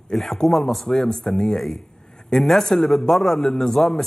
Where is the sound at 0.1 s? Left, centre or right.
Centre.